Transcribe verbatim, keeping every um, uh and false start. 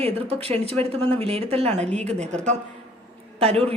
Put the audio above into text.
എതിർപ്പ് ക്ഷണിച്ചു വരുത്തുമെന്ന വിലയിരുത്തലിലാണ് ലീഗ് നേതൃത്വം. തരൂർ.